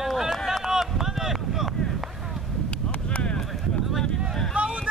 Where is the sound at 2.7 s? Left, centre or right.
Left.